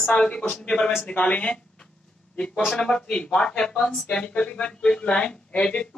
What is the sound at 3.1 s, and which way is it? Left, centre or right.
Speech, centre.